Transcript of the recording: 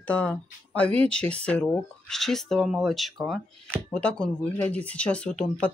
Это овечий сырок с чистого молочка. Вот так он выглядит. Сейчас вот он.